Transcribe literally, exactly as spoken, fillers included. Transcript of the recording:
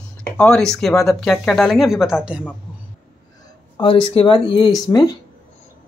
और इसके बाद अब क्या क्या डालेंगे अभी बताते हैं हम आपको। और इसके बाद ये इसमें।